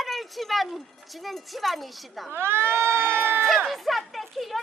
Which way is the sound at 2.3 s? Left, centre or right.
Right.